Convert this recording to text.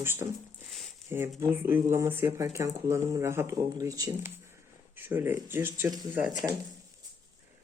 Buz uygulaması yaparken kullanımı rahat olduğu için şöyle cırt cırtlı zaten.